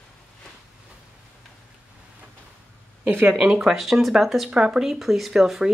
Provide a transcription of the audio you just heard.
If you have any questions about this property, please feel free